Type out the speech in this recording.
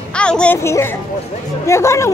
I live here. You're going to